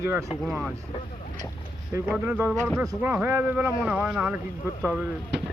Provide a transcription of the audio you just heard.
জায়গায় শুকনো আছে, এই কদিনে 10-12 দিনে শুকনো হয়ে যাবে বলে মনে হয়, না হলে কী করতে হবে।